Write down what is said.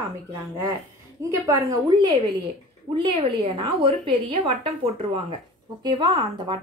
காமிக்கிறாங்க. இங்கே பாருங்க, உள்ளே வெளியே. உள்ளே வெளியேனா ஒரு பெரிய வட்டம் போட்டுருவாங்க. ஓகேவா? அந்த